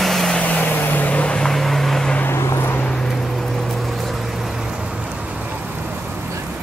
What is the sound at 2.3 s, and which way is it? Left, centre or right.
Vehicle, left.